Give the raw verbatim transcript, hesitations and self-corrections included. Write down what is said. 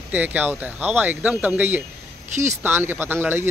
देखते हैं क्या होता है। हवा एकदम कम गई है, खींच तान के पतंग लड़ेगी।